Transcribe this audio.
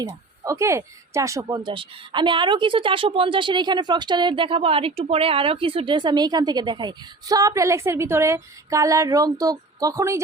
না। ওকে, 450। আমি আরও কিছু 450-এর এখানে ফ্রক স্টাইলের দেখাবো আর একটু পরে। আরও কিছু ড্রেস আমি এইখান থেকে দেখাই। সফট অ্যালেক্সের ভিতরে কালার রং তো কখনোই।